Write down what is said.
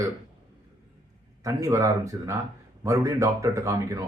தண்ணி வர ஆரம்பிச்சதுன்னா மறுபடியும் டாக்டர்கிட்ட காமிக்கணும்.